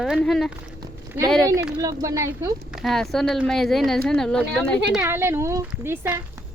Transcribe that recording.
હવે ને હે ને ડાયરેક્ટ બ્લોગ બનાવીશું. હા, સોનલમાં જઈને છે ને વ્લોગ બનાવીશું. ને હાલે ને હું દિશા.